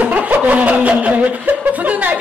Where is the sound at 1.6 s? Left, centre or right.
Right.